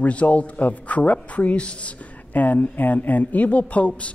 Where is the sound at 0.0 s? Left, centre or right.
Left.